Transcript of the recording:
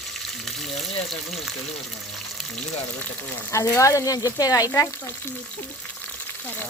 అది కాదు నేను చెప్పేగా ఇట్రా. పచ్చిమిర్చి.